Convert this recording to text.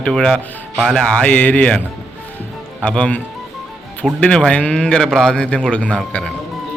മൂവാറ്റുപുഴ, പാല ആ ഏരിയയാണ്. അപ്പം ഫുഡിന് ഭയങ്കര പ്രാതിനിധ്യം കൊടുക്കുന്ന ആൾക്കാരാണ്.